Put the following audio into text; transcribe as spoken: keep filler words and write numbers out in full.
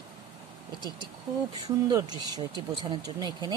এটি একটি খুব সুন্দর দৃশ্য, এটি বোঝানোর জন্য এখানে।